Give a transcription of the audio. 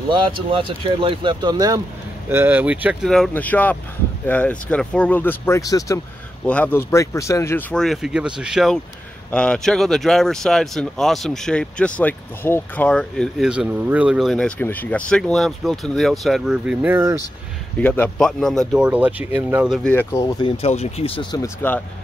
Lots and lots of tread life left on them. We checked it out in the shop. It's got a four-wheel disc brake system. We'll have those brake percentages for you if you give us a shout. Check out the driver's side. It's in awesome shape. Just like the whole car, it is in really, really nice condition. You got signal lamps built into the outside rear view mirrors. You got that button on the door to let you in and out of the vehicle with the intelligent key system. It's got